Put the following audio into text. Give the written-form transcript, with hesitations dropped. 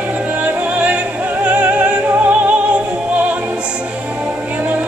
That I've heard of once in a